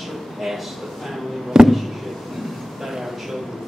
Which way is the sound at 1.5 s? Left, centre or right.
Centre.